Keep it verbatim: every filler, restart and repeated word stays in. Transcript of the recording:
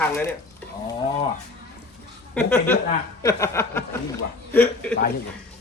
พังนะเนี่ย อ๋อ มุกไปเยอะนะ ใส่นี่ดีกว่า ปลาเยอะอยู่